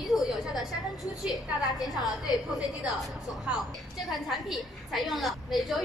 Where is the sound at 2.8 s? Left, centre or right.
Centre.